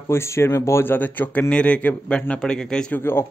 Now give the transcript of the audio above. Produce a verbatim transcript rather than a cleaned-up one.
आपको इस शेयर में बहुत ज़्यादा चौकन्ने रह के बैठना पड़ेगा गाइस, क्योंकि।